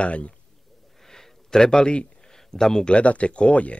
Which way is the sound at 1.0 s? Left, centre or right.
Centre.